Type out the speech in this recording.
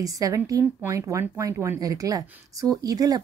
17.1.1 இருக்குல்ல, ஸோ இதில்.